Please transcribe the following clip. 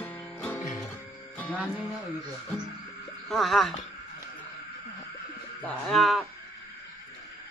Ha, ha.